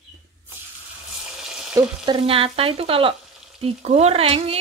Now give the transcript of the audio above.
Tuh, ternyata itu kalau digoreng.